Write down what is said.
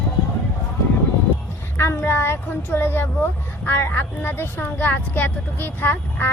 আমরা এখন চলে যাব, আর আপনাদের সঙ্গে আজকে এতটুকুই থাক। আর।